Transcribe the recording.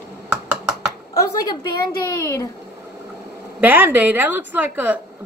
Oh, it's like a Band-Aid. Band-Aid? That looks like a